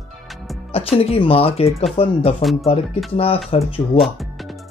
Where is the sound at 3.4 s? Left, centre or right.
Left.